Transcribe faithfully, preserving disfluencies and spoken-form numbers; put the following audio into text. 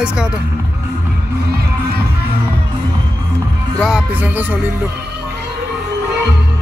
Guys, kato. Pura pisang so solid.